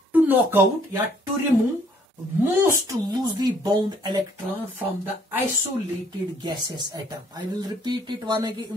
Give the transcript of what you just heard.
To knock out या to remove most loosely bound electron from the isolated gaseous atom. I will repeat it